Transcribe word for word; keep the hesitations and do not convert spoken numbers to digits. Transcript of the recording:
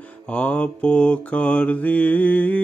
από καρδίας.